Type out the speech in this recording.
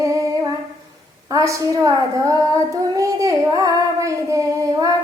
देवा, आशीर्वाद तुम्ही देवा बाई देवा.